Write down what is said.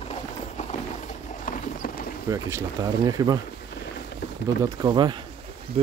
Tu jakieś latarnie chyba dodatkowe.